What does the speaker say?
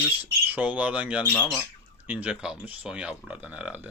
Şovlardan gelme ama ince kalmış. Son yavrulardan herhalde.